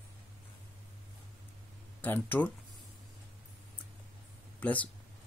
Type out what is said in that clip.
Control plus.